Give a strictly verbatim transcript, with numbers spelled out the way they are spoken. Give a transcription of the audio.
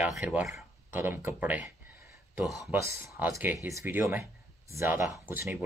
आखिर बार कदम कब पड़े। तो बस आज के इस वीडियो में ज़्यादा कुछ नहीं।